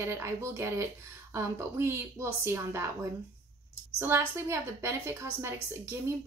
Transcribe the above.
Get it, I will get it, but we will see on that one. So lastly, we have the Benefit Cosmetics Gimme.